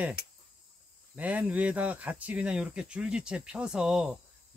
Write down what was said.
맨 위에다가 같이 그냥 이렇게 줄기채 펴서.